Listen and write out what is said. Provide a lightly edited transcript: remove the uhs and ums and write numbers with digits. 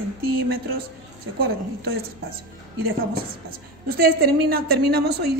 Centímetros, ¿se acuerdan? Y todo este espacio. Y dejamos ese espacio. Ustedes terminamos hoy.